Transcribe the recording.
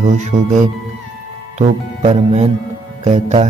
बेहोश हो गए। तो परमैन कहता।